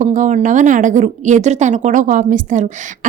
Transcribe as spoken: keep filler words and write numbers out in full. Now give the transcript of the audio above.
ఉన్నావని అడగరు, ఎదురు తను కూడా కోపమిస్తారు.